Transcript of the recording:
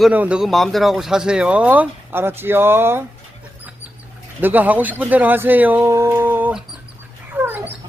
그거는 너그 마음대로 하고 사세요. 알았지요? 너가 하고 싶은 대로 하세요.